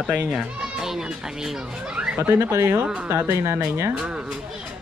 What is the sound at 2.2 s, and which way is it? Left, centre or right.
Speech, right.